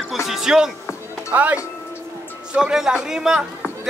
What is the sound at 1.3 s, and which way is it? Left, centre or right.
Speech, centre.